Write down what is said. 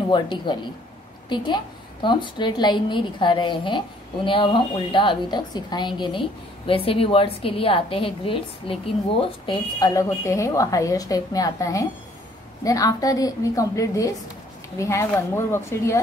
Vertically. ठीक है, तो हम स्ट्रेट लाइन में ही दिखा रहे हैं उन्हें, अब हम उल्टा अभी तक सिखाएंगे नहीं। वैसे भी वर्ड्स के लिए आते हैं ग्रिड्स, लेकिन वो स्टेप्स अलग होते हैं, वो हायर स्टेप में आता है। Then after we complete this, we have one more worksheet here.